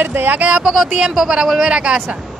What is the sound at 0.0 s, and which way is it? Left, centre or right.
Speech, right.